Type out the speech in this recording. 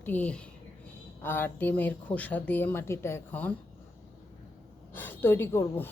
আর ডিমের খোসা দিয়ে মাটিটা এখন তৈরি করব।